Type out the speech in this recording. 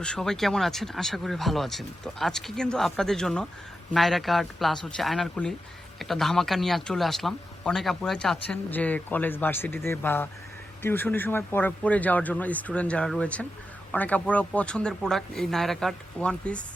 সবাই কেমন আছেন? আশা করি ভালো আছেন। তো আজকে কিন্তু আপনাদের জন্য নাইরা কাট প্লাস হচ্ছে আয়নারকলি একটা ধামাকা নিয়ে চলে আসলাম। অনেক আপুরাই চাচ্ছেন যে কলেজ ভার্সিটিতে বা টিউশনির সময় পরে পরে যাওয়ার জন্য স্টুডেন্ট যারা রয়েছেন, অনেক আপুরা পছন্দের প্রোডাক্ট এই নাইরা কাট ওয়ান পিস।